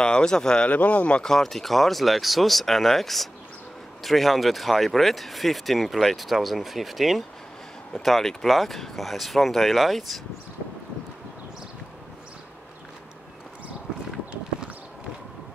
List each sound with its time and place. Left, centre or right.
0.0 s speech: centre
0.7 s a man's voice: left
1.2 s speech: centre